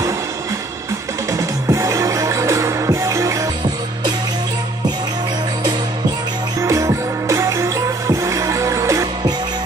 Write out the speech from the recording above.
(no speech)